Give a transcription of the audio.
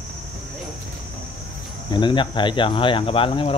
ថ្ងៃហ្នឹងអ្នកប្រែចង់ហើយអង្គបាលហ្នឹង។